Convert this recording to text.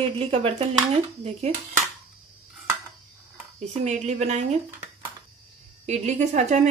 इडली का बर्तन लेंगे, देखिए इसी में इडली बनाएंगे। इडली के सांचा में।